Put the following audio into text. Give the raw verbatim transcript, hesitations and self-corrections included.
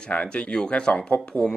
ฉานจะอยู่แค่สองภพภูมิ